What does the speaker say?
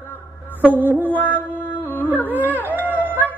สู่วัง เจ้าพี่